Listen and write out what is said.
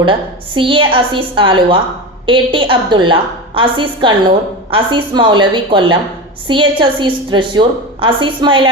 CA Azeez Aluva, AT Abdulla, Azeez Kannur, Azeez Maulavi Kollam, CH Azeez Thrissur, Azeez.